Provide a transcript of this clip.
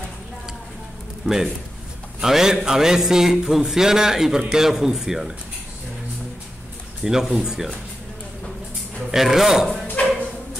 Media. A ver si funciona y por qué no funciona. Si no funciona. Error.